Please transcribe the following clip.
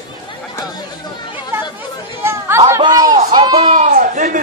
À bas, à bas.